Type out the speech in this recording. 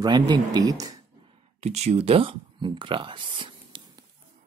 Grinding teeth to chew the grass.